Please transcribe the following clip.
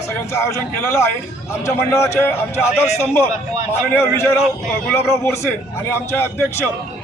सगळ्यांचं आयोजन केलेलं आहे. आमच्या मंडळाचे आमचे आधारस्तंभ माननीय विजयराव गुलाबराव बोरसे आणि आमचे अध्यक्ष.